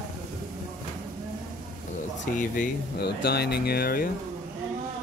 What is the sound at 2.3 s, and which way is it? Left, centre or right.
Speech, left.